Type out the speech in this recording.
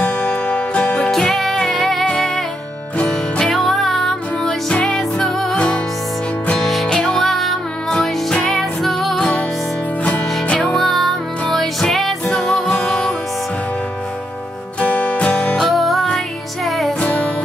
Porque eu amo Jesus, eu amo Jesus, eu amo Jesus. Oi, Jesus.